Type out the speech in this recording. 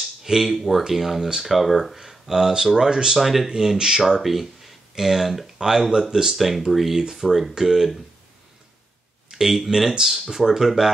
Hate working on this cover. So Roger signed it in Sharpie, and I let this thing breathe for a good 8 minutes before I put it back.